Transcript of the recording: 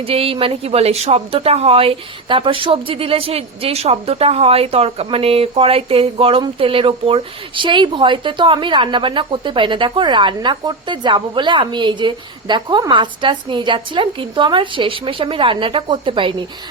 যেই মানে কি বলে শব্দটা হয়, তারপর সবজি দিলে সেই যেই শব্দটা হয় মানে কড়াইতে গরম তেলের ওপর, সেই ভয়তে তো আমি রান্না বান্না করতে পারি না। দেখো রান্না করতে যাব বলে আমি এই যে দেখো মাছ টাছ নিয়ে যাচ্ছিলাম, কিন্তু আমার শেষমেশ আমি রান্নাটা করতে পারিনি।